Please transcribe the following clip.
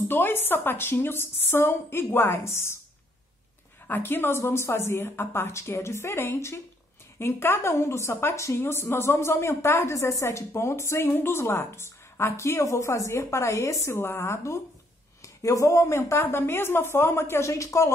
Dois sapatinhos são iguais. Aqui nós vamos fazer a parte que é diferente. Em cada um dos sapatinhos, nós vamos aumentar 17 pontos em um dos lados. Aqui eu vou fazer para esse lado. Eu vou aumentar da mesma forma que a gente coloca.